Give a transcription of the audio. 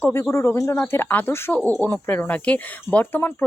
কবিগুরু রবীন্দ্রনাথের আদর্শ ও অনুপ্রেরণাকে বর্তমান।